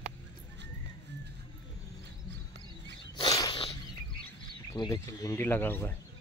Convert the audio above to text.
इसमें देखिए भिंडी लगा हुआ है।